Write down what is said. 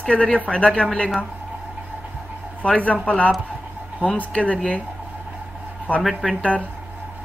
इसके ज़रिए फ़ायदा क्या मिलेगा? फॉर एग्ज़ाम्पल आप होम्स के ज़रिए फॉर्मेट पेंटर,